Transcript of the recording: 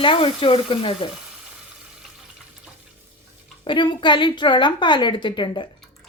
ഒഴിച്ചു കൊടുക്കുന്നത്. ഒരു 3/4 ലിറ്ററോളം പാലെടുത്തിട്ടുണ്ട്.